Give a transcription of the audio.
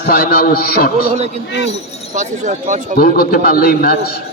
Final shot. গোল হলে কিন্তু গোল করতে পারলেই ম্যাচ।